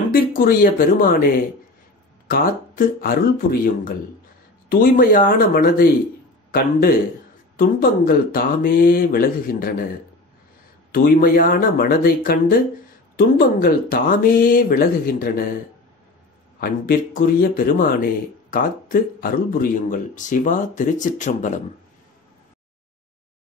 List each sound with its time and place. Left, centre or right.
0.1 s speech: left
4.6 s speech: left
10.9 s speech: left
16.5 s speech: left